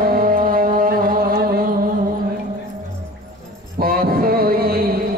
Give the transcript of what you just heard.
ପଶଇ।